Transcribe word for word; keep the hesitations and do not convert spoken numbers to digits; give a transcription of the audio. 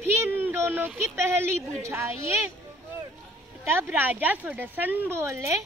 इन दोनों की पहेली बुझाइए। तब राजा सुदर्शन बोले।